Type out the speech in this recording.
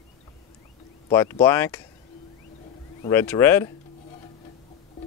Black to black, red to red.